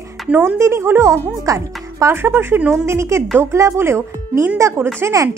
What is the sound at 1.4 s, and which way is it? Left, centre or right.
Speech, right.